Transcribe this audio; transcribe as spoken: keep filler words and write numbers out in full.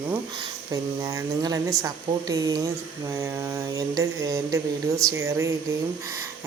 പിന്നെ നിങ്ങളെന്നെ സപ്പോർട്ട് ചെയ്യുകയും എന്റെ എന്റെ വീഡിയോസ് ഷെയർ ചെയ്യുകയും.